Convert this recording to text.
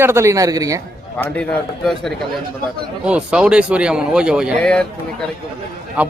இடத்துல என்ன இருக்கிறீங்க? பாண்டியனார் புத்தேஸ்வரி கல்யாணம் பண்ணாங்க. ஓ, சௌடேஸ்வரி அம்மன். Okay okay. AR துணி கடைக்கு.